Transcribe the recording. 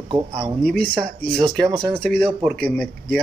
A un Ibiza y se los quería mostrar en este video porque me llega.